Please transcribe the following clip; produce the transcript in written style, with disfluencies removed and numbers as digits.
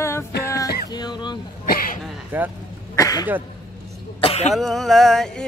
Faqirah. Lanjut. Kalla.